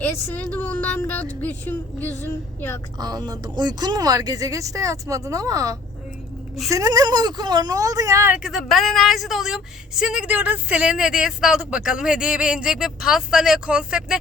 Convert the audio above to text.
Esnedim, ondan biraz gözüm yaktı. Anladım. Uykun mu var? Gece geç de yatmadın ama. Senin de mi uykun var? Ne oldu ya herkese? Ben enerji doluyum. Şimdi gidiyoruz. Selen'in hediyesini aldık. Bakalım hediyeyi beğenecek mi? Pasta ne? Konsept ne?